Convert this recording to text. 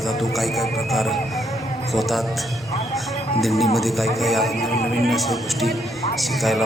जातो, काय काय प्रकार होतात दिंडीमध्ये, काय काय नवीन नवीन अशा गोष्टी शिकायला.